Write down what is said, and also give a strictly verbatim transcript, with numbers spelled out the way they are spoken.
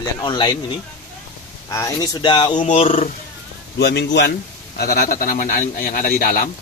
Belian online ini. Nah, ini sudah umur dua mingguan rata-rata tanaman yang ada di dalam.